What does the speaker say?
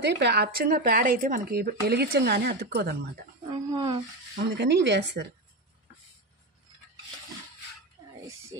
అయితే అచ్చంగా ప్యాడ్ అయితే మనకి వెలిగించంగానే అతుక్కోదన్నమాట, అందుకని ఇది వేస్తారు.